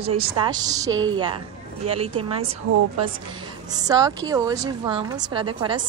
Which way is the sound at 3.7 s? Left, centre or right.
Centre.